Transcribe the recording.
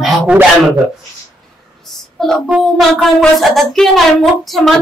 Maxaa kugu dhacay marka? Abo, maaqaan waa is adadkeenayo moogta.